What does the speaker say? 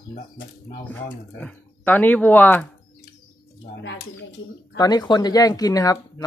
ตอนนี้วัว ตอนนี้คนจะแย่งกินนะครับ